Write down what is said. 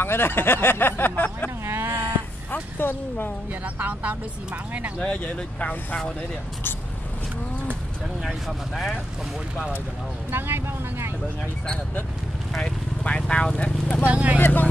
ហ្នឹង ស៊ីម៉ងហ្នឹងអា អរគុណបង និយាយថាតោនតោនដូចស៊ីម៉ងហ្នឹង នេះនិយាយដូចតោនតោននេះនេះអញ្ចឹងថ្ងៃធម្មតា6 700គីឡូ ហ្នឹងហើយបងហ្នឹងហើយ បើថ្ងៃសៅរ៍អាទិត្យខែក្បែរតោនណា ហ្នឹងហើយ។ ទៀតបង។